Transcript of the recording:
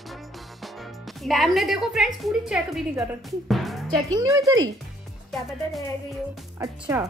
Ma'am ने देखो friends पूरी चेक भी नहीं कर रखी, चेकिंग नहीं हुई तेरी? क्या पता रह गई हो। अच्छा।